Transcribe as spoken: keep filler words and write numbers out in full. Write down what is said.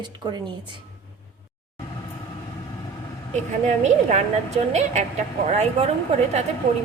Paste করে নিয়েছি। এখানে আমি রান্নার জন্যে একটা কড়াই গরম করে তাতে পরিমাণ।